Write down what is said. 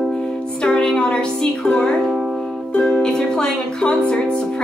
Starting on our C chord. If you're playing a concert,